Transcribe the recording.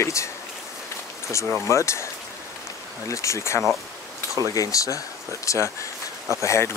Because we're on mud, I literally cannot pull against her, but up ahead.